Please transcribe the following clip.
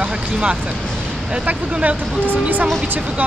Trochę klimatem. Tak wyglądają te buty, są niesamowicie wygodne.